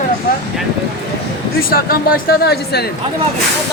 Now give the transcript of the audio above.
3 dakikan başladı hacı senin. Hadi bakayım.